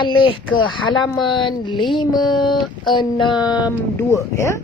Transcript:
Alih ke halaman 562 ya.